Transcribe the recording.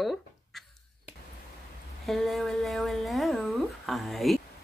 Hello, hello, hello. Hi.